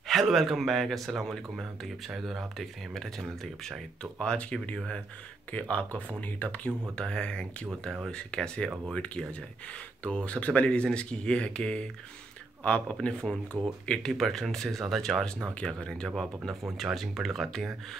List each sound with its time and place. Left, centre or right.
0.0 s speech: centre
14.1 s speech: centre
16.7 s speech: centre